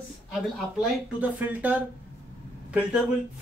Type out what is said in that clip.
I will apply to the filter. Filter will